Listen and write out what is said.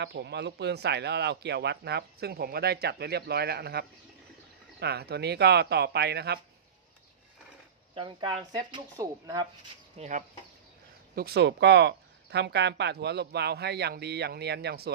ผมเอาลูกปืนใส่แล้วเราเกี่ยววัดนะครับ ซึ่งผมก็ได้จัดไว้เรียบร้อยแล้วนะครับ ตัวนี้ก็ต่อไปนะครับ จะเป็นการเซตลูกสูบนะครับนี่ครับ ลูกสูบก็ทำการปาดหัวหลบวาล์วให้อย่างดีอย่างเนียนอย่างสวย